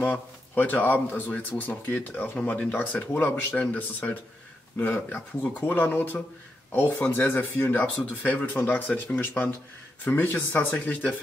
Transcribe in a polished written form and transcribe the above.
Heute Abend, also jetzt wo es noch geht, auch nochmal den Darkside Hola bestellen. Das ist halt eine, ja, pure Cola-Note. Auch von sehr, sehr vielen der absolute Favorite von Darkside. Ich bin gespannt. Für mich ist es tatsächlich der